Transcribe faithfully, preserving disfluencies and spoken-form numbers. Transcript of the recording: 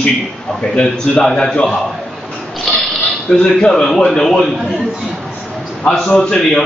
去，OK，这知道一下就好了。这是课本问的问题。他说这里有。